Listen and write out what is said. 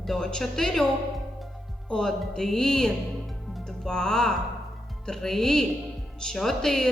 До 4. 1, 2, 3, 4.